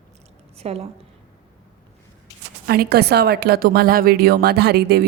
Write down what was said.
चला, आणि कसा वाटला तुम्हाला हा व्हिडिओ मा धारी देवी?